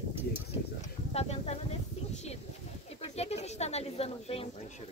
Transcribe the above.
Tá ventando nesse sentido. E por que que a gente está analisando o vento?